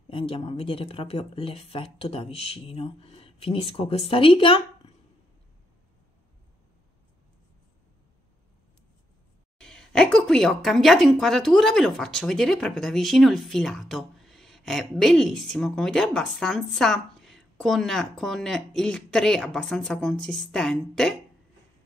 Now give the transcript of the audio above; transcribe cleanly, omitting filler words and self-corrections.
E andiamo a vedere proprio l'effetto da vicino. Finisco questa riga. Ecco qui, ho cambiato inquadratura, ve lo faccio vedere proprio da vicino il filato. È bellissimo, come vedete, abbastanza con il 3 abbastanza consistente.